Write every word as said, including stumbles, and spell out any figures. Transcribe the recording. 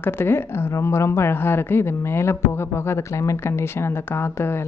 பார்க்கறதுக்கு ரொம்ப ரொம்ப அழகாக இருக்குது. இது மேலே போக போக அது கிளைமேட் கண்டிஷன், அந்த காற்று.